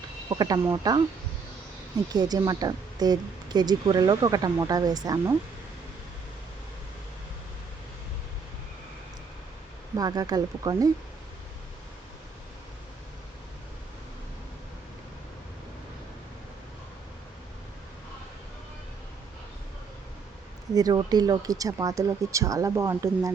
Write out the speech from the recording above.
ఒక tomato, KG mutton KG కూరలోకి ఒక tomato వేసాను. బాగా కలుపుకొని ఇది రోటీలోకి చపాతీలోకి చాలా బాగుంటుందండి.